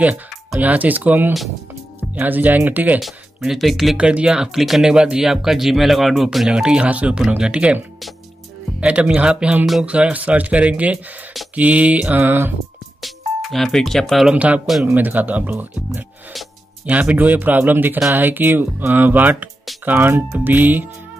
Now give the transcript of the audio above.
है। अब यहाँ से इसको हम यहाँ से जाएंगे, ठीक है। मैंने इस पर क्लिक कर दिया। अब क्लिक करने के बाद ये आपका Gmail account open हो जाएगा, ठीक है, यहाँ से ओपन हो गया, ठीक है। अब यहाँ पे हम लोग सर्च करेंगे कि यहाँ पे क्या प्रॉब्लम था आपको, मैं दिखाता हूँ आप लोगों को, एक मिनट। यहाँ पे जो ये प्रॉब्लम दिख रहा है कि what can't be.